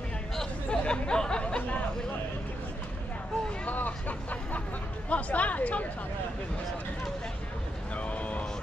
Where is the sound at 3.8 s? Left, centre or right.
Left.